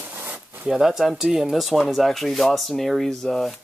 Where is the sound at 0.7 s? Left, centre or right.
Centre.